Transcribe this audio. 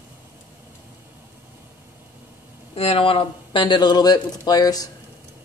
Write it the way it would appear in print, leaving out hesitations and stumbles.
And then I want to bend it a little bit with the pliers.